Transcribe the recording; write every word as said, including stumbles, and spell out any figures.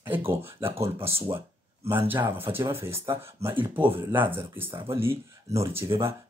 Ecco la colpa sua. Mangiava, faceva festa, ma il povero Lazzaro che stava lì non riceveva.